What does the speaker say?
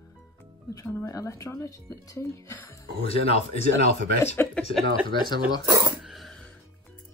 They're trying to write a letter on it. Is it T? Oh, is it an alphabet? Is it an alphabet? Have a look.